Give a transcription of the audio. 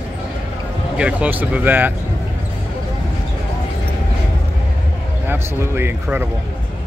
Get a close-up of that. Absolutely incredible.